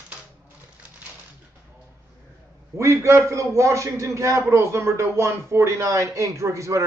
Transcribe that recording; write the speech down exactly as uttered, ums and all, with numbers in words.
We've got for the Washington Capitals, number to one forty-nine, inked rookie sweater,